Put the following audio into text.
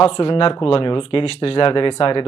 Ürünler kullanıyoruz. Geliştiricilerde vesairede.